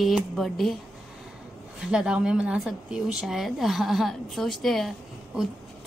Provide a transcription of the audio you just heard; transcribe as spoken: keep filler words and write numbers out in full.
Birthday Ladakh में मना सकती हूँ शायद। सोचते हैं।